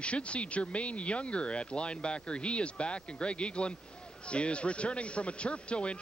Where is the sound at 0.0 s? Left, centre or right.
Left.